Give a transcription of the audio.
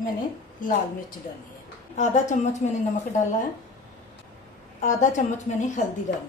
मैंने लाल मिर्च डाली है, आधा चम्मच मैंने नमक डाला है, आधा चम्मच मैंने हल्दी डाली।